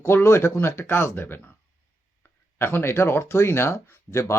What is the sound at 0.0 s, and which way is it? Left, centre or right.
Speech, left.